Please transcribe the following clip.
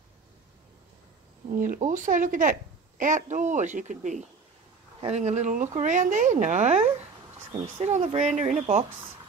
And you'll also look at that outdoors. You could be having a little look around there. No, just going to sit on the veranda in a box.